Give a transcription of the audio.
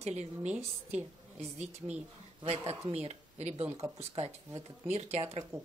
Вместе с детьми в этот мир, ребенка пускать в этот мир театра кукол.